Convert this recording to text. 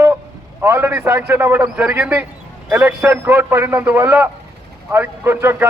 Already sanction అవ్వడం జరిగింది. Election code పడినందువల్ల అది కొంచెం.